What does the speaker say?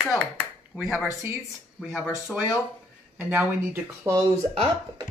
So we have our seeds, we have our soil, and now we need to close up.